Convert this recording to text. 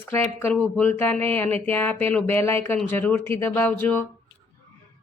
Subscribe કરવું ભૂલતા નહીં અને ત્યાં આપેલું બેલ આઇકન જરૂરથી દબાવજો.